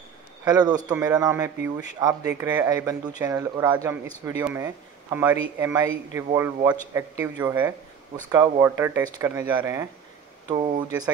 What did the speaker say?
Hello दोस्तों, मेरा नाम है पीयूष, आप देख रहे हैं आई बंधु चैनल। और आज हम इस वीडियो में हमारी MI Revolve watch active जो है उसका वाटर टेस्ट करने जा रहे हैं। तो जैसा